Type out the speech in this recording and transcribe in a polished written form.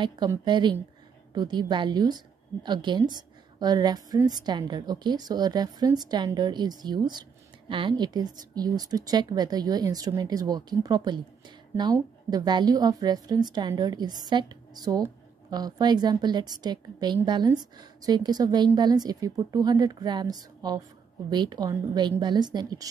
By comparing to the values against a reference standard. Okay, so a reference standard is used and it is used to check whether your instrument is working properly. Now the value of reference standard is set. So for example, let's take weighing balance. So in case of weighing balance, if you put 200 grams of weight on weighing balance, then it